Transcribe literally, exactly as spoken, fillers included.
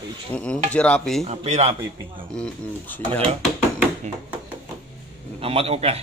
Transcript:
Heeh, jek rapi. Rapi rapi pi. Heeh, siap. Mas ya. Hmm. Amat oke.